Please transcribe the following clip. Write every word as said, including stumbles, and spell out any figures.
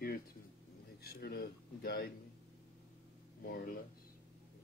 Here to make sure to guide me, more or less.